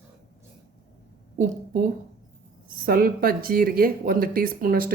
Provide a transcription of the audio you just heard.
ಉಪ್ಪು, ಸ್ವಲ್ಪ ಜೀರಿಗೆ, 1 ಟೀ ಸ್ಪೂನಷ್ಟು.